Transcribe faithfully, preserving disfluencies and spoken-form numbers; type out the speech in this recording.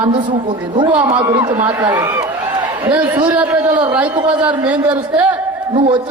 మందు సూపుంది. నువ్వు మా గురించి మాట్లాడే. నేను సూర్యాపేటలో రైతు బజార్ మేం తెరిస్తే నువ్వు వచ్చి.